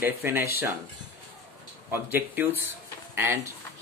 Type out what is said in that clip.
Definition, objectives and.